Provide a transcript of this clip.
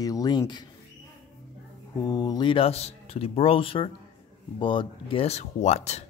Link who lead us to the browser, but guess what?